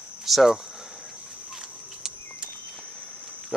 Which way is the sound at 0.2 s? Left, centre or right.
Centre.